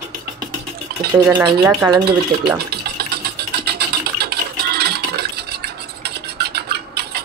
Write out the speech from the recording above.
இப்போ இதை நல்லா கலந்து விட்டுக்கலாம்.